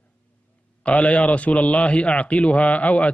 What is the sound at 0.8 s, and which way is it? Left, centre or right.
Speech, left.